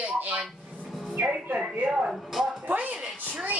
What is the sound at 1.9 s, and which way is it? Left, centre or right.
Speech, right.